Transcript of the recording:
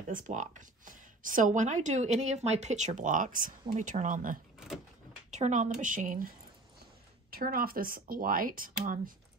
This block. So when I do any of my picture blocks, let me turn on the machine, turn off this light on.